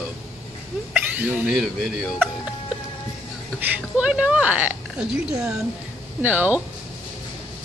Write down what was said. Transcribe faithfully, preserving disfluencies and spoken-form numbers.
You don't need a video, babe. Why not? Are you done? No.